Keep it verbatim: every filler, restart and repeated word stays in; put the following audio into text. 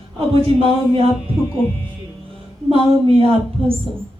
아버지 마음이 아프고 마음이 아파서.